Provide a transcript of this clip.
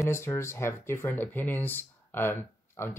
Ministers have different opinions on.